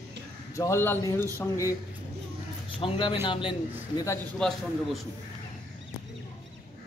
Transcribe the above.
জওহরলাল নেহরুর সঙ্গে সংগ্রামে নামলেন নেতাজি সুভাষচন্দ্র বসু।